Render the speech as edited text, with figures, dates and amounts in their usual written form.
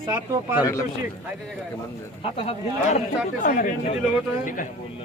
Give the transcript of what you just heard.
सातवं पारितोषिक अरुण चाटे साहेब यांनी दिलं होतं.